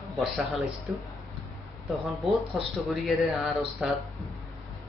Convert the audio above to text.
বর্ষাকাল আইস্তো, তখন বউত হষ্ট গরিয়েরে আঁর ওস্তাদ।